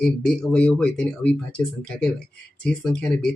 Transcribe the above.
એમ બે અવયવ હોય તેને અવિભાજ્ય સંખ્યા કહેવાય. જે સંખ્યાને બે